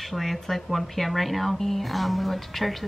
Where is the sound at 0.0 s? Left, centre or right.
Centre.